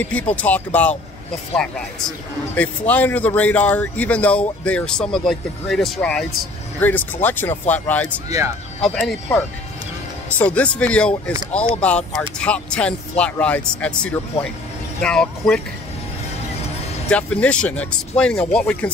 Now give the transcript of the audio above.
People talk about the flat rides. They fly under the radar, even though they are some of like the greatest rides, greatest collection of flat rides of any park. So this video is all about our top 10 flat rides at Cedar Point. Now, a quick definition explaining of what we